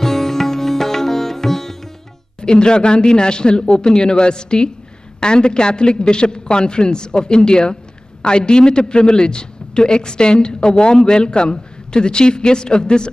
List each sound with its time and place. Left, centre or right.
0.0 s sitar: centre
2.4 s a man's voice: left